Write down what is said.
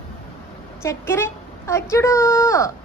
ചക്കര അച്ചുടോ.